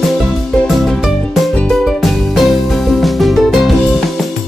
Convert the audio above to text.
(no speech)